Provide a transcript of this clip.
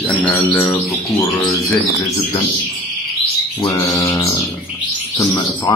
لأن الذكور جاهزة جدا وتم إطعام.